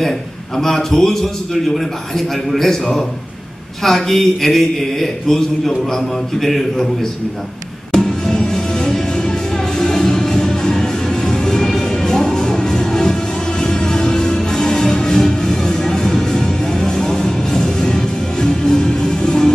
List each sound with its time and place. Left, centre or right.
0.6 s a man's voice: centre
3.8 s a man's voice: centre
7.9 s music: centre